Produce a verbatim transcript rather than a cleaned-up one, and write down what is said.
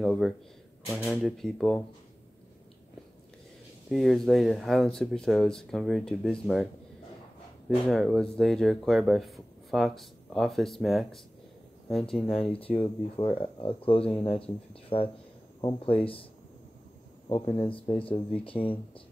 Over four hundred people. Three years later, Highland Superstore was converted to Bizmart. Bizmart was later acquired by Fox OfficeMax in nineteen ninety-two before closing in nineteen fifty-five. Home Place opened in space of vacant.